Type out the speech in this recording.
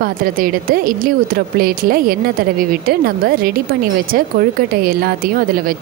பாத்திரத்தை எடுத்து இட்லி ஊற்றுற பிளேட்டில் எண்ணெய் தடவி விட்டு நம்ம ரெடி பண்ணி வச்ச கொழுக்கட்டை எல்லாத்தையும் அதில்.